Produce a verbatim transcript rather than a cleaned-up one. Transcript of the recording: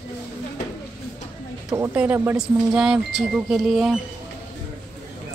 छोटे रबड़्स मिल जाएं चीकू के लिए।